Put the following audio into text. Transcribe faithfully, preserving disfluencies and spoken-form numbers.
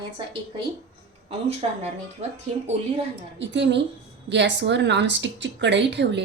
याचा एकही अंश राहणार नाही किंवा थेंब ओली राहणार. इथे मी गॅसवर नॉनस्टिकची कढई ठेवली.